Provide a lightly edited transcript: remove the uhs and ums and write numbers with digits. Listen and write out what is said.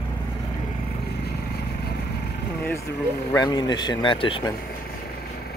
Here's the Rammunition, Matt Dishman.